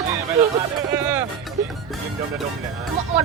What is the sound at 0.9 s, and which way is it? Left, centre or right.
Music, centre.